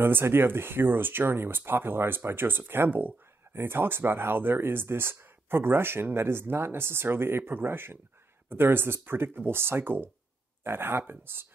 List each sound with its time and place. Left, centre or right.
0.0 s speech: right